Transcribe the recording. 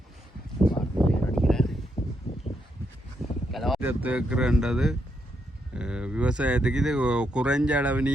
அடிக்கிறேன். இதை தேக்குறன்றது விவசாயத்துக்கு இது குறைஞ்ச அளவு.